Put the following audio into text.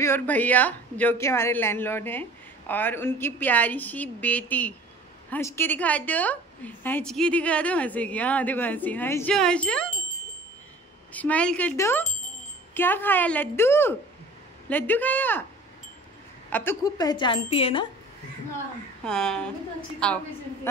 और भैया जो कि हमारे लैंडलॉर्ड हैं और उनकी प्यारी सी बेटी, हंस के दिखा दो, हंस के दिखा दो, हंसेगी। हाँ देखो हंसी, हंसो हंसो, स्माइल कर दो। क्या खाया? लड्डू, लड्डू खाया? अब तो खूब पहचानती है ना। हाँ आओ।